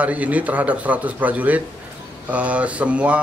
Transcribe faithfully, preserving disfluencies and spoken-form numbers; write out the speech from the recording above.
Hari ini terhadap seratus prajurit, uh, semua.